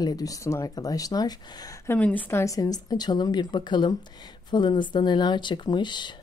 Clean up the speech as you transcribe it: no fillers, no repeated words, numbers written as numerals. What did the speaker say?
Düşsün arkadaşlar. Hemen isterseniz açalım bir bakalım falınızda neler çıkmış.